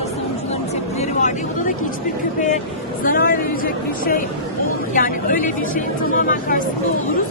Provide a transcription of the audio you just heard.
Savunucuların tepkileri var diye. O da ki hiçbir köpeğe zarar verecek bir şey, yani öyle bir şeyin tamamen karşısında oluruz.